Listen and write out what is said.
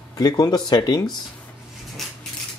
Click on the settings.